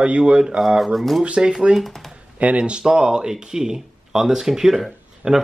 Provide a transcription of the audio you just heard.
You would remove safely and install a key on this computer. And of